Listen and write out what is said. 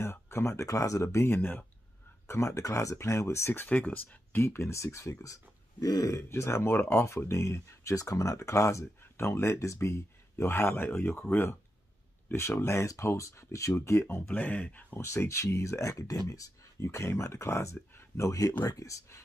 Come out the closet a billionaire. Come out the closet playing with six figures, deep in the six figures. Yeah, just have more to offer than just coming out the closet. Don't let this be your highlight of your career. This your last post that you'll get on Vlad, on Say Cheese, or Akademiks. You came out the closet. No hit records.